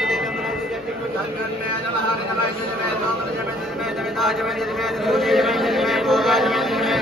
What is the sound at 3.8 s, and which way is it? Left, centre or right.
A man's voice, centre.